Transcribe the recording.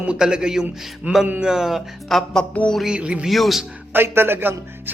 Mo talaga yung mga papuri reviews ay talagang